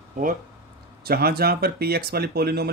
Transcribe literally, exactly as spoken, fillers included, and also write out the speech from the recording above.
और जहाँ जहाँ पर पी एक्स वाली पॉलिनोमियल।